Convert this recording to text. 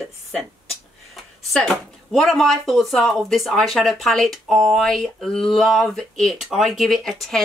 So, what are my thoughts are of this eyeshadow palette? I love it. I give it a 10.